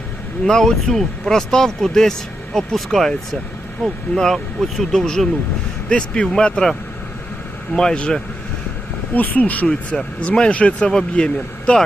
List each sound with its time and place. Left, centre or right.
0.4 s speech: centre
7.8 s speech: centre
9.1 s speech: left